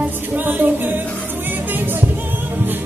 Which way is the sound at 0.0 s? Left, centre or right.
Right.